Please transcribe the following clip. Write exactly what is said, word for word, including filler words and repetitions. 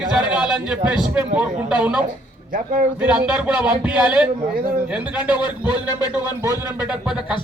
జరగాలని చెప్పేసి మేము కోరుకుంటా ఉన్నాం. మీరు అందరు కూడా పంపించాలి. ఎందుకంటే ఒకరికి భోజనం పెట్టు, ఒకరికి భోజనం పెట్టకపోతే కష్టం.